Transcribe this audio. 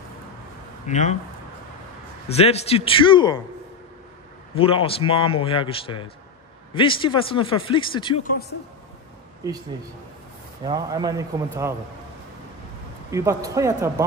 Ja. Selbst die Tür wurde aus Marmor hergestellt. Wisst ihr, was so eine verflixte Tür kostet? Ich nicht. Ja, einmal in die Kommentare. Überteuerter.